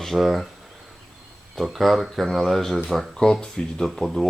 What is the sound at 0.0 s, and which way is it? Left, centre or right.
Speech, centre.